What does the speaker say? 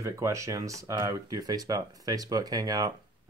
Questions. We could do a Facebook Hangout.